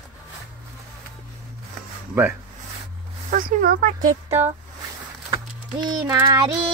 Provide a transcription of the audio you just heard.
Beh. Prossimo pacchetto. Prima.